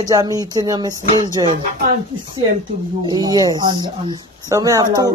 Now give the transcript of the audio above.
Pleasure meeting you, Miss Mildred. And the same to you. Yes. And so me have two.